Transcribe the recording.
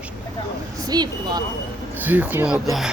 Свій вклад. Свій вклад, да.